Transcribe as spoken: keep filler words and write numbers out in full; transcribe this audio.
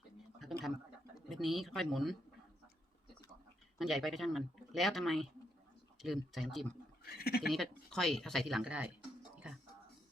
เราต้องทำแบบนี้ค่อยๆหมุน มันใหญ่ไปก็ช่างมัน แล้วทำไม ลืมใส่น้ำจิ้ม ทีนี้ก็ค่อยเอาใส่ทีหลังก็ได้นี่ค่ะ